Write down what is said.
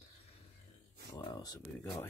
What else have we got?